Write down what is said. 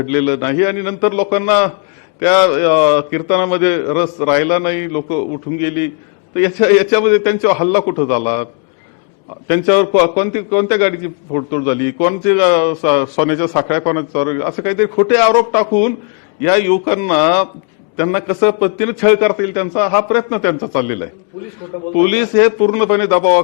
घडलेलं नाही आणि नंतर लोकांना त्या कीर्तनामध्ये रस राहिला नाही, लोक उठून गेली. तर याच्यामध्ये त्यांच्यावर हल्ला कुठं झाला, त्यांच्यावर कोणत्या गाडीची फोडतोड झाली, कोणते सोन्याच्या साखळ्या कोणाच्या चोरी, असं काहीतरी खोटे आरोप टाकून या युवकांना त्यांना कसं पद्धतीने छळ करता येईल त्यांचा हा प्रयत्न त्यांचा चाललेला आहे. पोलीस हे पूर्णपणे दबावा.